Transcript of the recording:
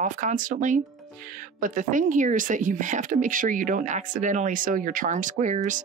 Off constantly. But the thing here is that you have to make sure you don't accidentally sew your charm squares.